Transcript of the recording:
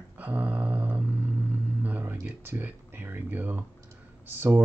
How do I get to it? Here we go.